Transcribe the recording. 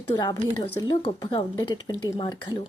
రాబోయే రోజుల్లో గొప్పగా ఉండేటటువంటి మార్గాలు.